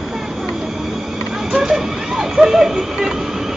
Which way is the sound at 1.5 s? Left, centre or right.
Centre.